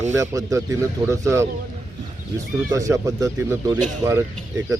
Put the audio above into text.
चांगल्या पद्धतीनं, थोडंसं विस्तृत अशा पद्धतीनं दोन्ही स्मारक एकत्र.